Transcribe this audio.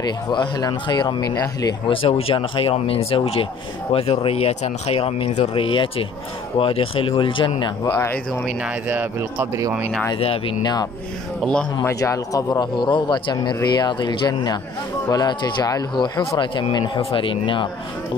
وأهلا خيرا من أهله، وزوجا خيرا من زوجه، وذرية خيرا من ذريته، وأدخله الجنة وأعذه من عذاب القبر ومن عذاب النار. اللهم اجعل قبره روضة من رياض الجنة ولا تجعله حفرة من حفر النار.